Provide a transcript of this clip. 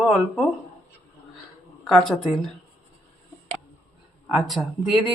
অল্প কাঁচা তেল। আচ্ছা, দিয়ে।